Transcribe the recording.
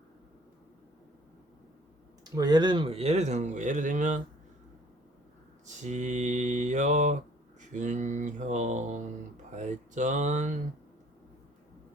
뭐 예를 드는 거예요. 예를 들면 지역 균형 발전.